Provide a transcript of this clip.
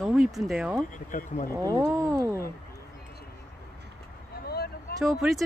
너무 이쁜데요. 데칼코마니. 오. 저 브릿지.